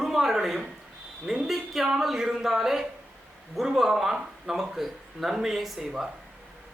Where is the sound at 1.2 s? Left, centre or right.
Centre.